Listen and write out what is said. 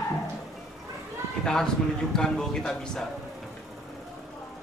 Kita harus menunjukkan bahwa kita bisa.